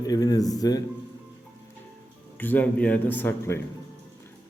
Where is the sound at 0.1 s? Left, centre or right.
Centre.